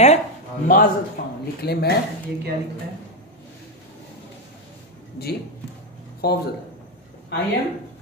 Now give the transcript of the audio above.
माज़रत ख्वाह हूँ। लिख ले मैं, ये क्या लिखना है जी, खौफज़दा। I am.